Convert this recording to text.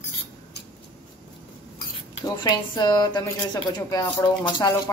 તો ફ્રેન્ડ્સ, તમે જોઈ શકો છો કે આપણો મસાલો પણ